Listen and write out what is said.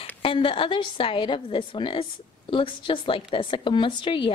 And the other side of this one looks just like this, like a mustard yellow.